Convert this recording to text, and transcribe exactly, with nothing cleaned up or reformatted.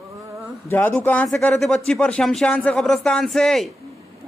जादू कहाँ से कर रहे थे बच्ची पर? शमशान से, कब्रिस्तान से?